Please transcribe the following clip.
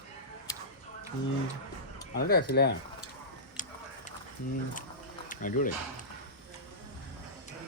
അത് ടേസ്റ്റല്ലേ? അടിപൊളി.